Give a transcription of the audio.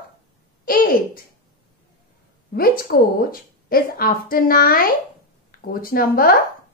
8. Which coach is after 9? Coach number